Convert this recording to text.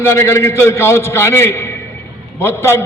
ఆనందాన్ని కలిగిస్తుంది కావచ్చు, కానీ మొత్తం.